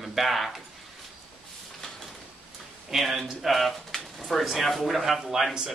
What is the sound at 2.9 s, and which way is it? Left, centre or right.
Speech, centre.